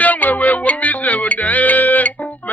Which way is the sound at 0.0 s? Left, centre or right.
Left.